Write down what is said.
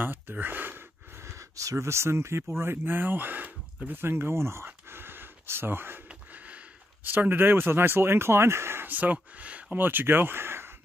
They're servicing people right now, everything going on. So starting today with a nice little incline. So I'm gonna let you go.